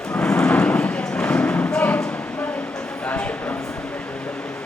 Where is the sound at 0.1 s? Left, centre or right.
Centre.